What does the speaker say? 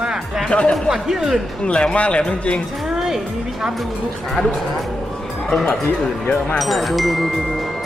มากแหลมคมกว่าที่อื่น แหลมมากแหลมจริง ใช่มีพี่ชาร์ปดูดูขาดูขา ๆคมกว่าที่อื่นเยอะมากเลย ใช่ดูดูดูดูดู